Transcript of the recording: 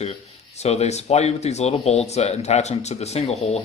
So they supply you with these little bolts that attach into the single hole.